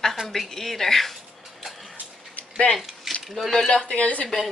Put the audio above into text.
Aking big eater. Ben. Lolo, tingnan niyo si Ben.